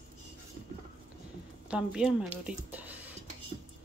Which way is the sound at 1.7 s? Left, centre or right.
Centre.